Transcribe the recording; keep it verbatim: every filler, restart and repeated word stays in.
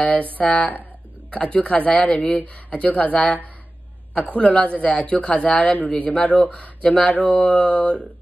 စာအကျိုးခါစားရတယ်ပြီအကျိုးခါစားအခုလောလောဆယ်ဆယ်အကျိုးခါစားရတဲ့လူတွေကျမတို့ကျမတို့။